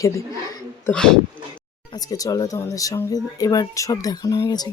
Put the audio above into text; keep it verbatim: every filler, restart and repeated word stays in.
খেতে। তো আজকে চলো তোমাদের সঙ্গে এবার সব দেখানো হয়ে গেছে।